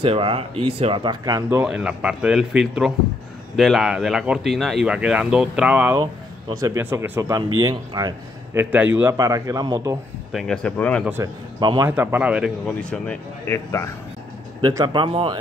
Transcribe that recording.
Se va y se va atascando en la parte del filtro de la cortina y va quedando trabado. Entonces pienso que eso también ayuda para que la moto tenga ese problema. Entonces vamos a destapar a ver en qué condiciones está. Destapamos.